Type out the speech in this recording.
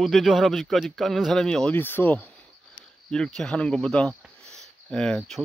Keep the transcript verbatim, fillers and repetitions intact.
오대조 할아버지까지 깎는 사람이 어딨어, 이렇게 하는 것보다 예,